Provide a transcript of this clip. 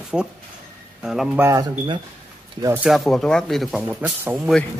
Phút 53 cm. Thì xe phù hợp cho bác đi được khoảng 1m60.